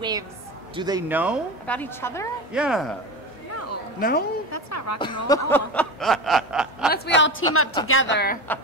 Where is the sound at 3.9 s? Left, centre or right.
Left.